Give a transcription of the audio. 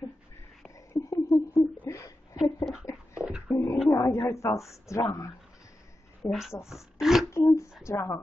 You know, you're so strong. You're so stinking strong.